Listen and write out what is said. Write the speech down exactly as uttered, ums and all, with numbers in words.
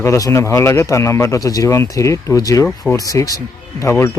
কথা শুনে ভালো লাগে তার নাম্বারটা হচ্ছে zero one three two zero four six double two.